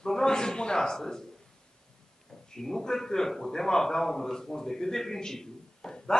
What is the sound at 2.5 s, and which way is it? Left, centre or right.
A man's voice, centre.